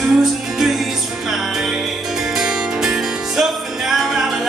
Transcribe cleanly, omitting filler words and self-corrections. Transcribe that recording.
Twos and threes for mine. So for now I will.